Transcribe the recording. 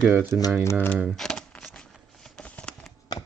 To 99.